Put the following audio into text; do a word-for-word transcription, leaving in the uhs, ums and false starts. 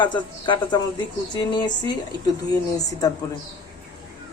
কাঁচা কাঁটা চামচ দিয়ে কুচিয়ে নিয়েছি, একটু ধুয়ে নিয়েছি তারপরে।